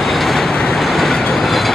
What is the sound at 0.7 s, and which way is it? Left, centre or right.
Train, centre.